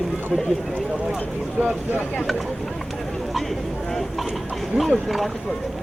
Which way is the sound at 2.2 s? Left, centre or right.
Centre.